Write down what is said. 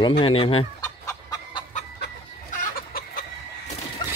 Lắm ha anh em ha.